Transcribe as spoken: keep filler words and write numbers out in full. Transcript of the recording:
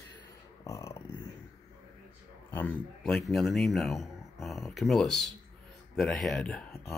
um, I'm blanking on the name now, uh, Camillus that I had.